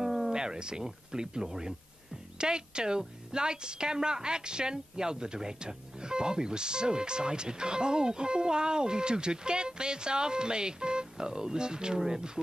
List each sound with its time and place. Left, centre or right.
0.0 s a woman's voice: centre